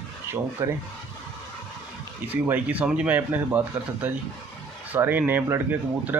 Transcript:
शौक करें। इसी भाई की समझ में अपने से बात कर सकता है जी। सारे नए ब्लड के कबूतर।